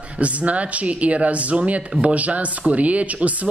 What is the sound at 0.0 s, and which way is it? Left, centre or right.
A man's voice, right.